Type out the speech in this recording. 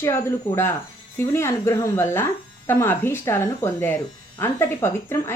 కూడా శివుని అనుగ్రహం వల్ల తమ అభీష్టాలను పొందారు. అంతటి పవిత్రం.